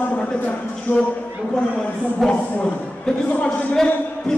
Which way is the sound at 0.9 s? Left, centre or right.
Left.